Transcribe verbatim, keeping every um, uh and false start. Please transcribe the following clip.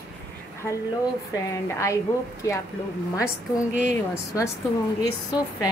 Hello friend, I hope कि आप लोग मस्त होंगे और स्वस्थ होंगे। So friend.